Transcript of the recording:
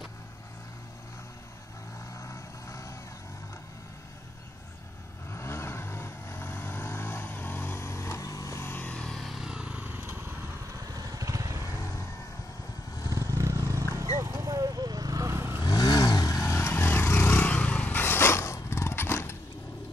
(no speech)